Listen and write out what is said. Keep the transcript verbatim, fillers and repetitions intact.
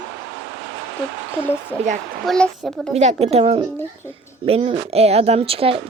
Bu- Burası. Bir dakika. Burası burası. Bir dakika, tamam. Benim e, adam çıkar.